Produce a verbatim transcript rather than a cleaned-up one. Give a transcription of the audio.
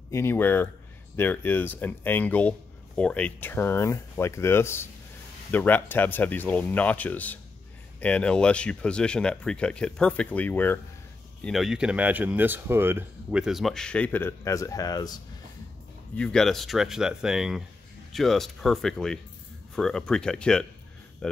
Anywhere there is an angle or a turn like this, the wrap tabs have these little notches, and unless you position that pre-cut kit perfectly where, you know, you can imagine this hood with as much shape it as it has, you've got to stretch that thing just perfectly for a pre-cut kit. That